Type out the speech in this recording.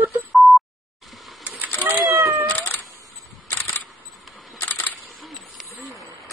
What the?